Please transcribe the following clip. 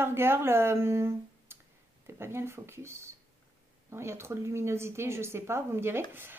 Girl, fait pas bien le focus. Non, il y a trop de luminosité, je sais pas, vous me direz.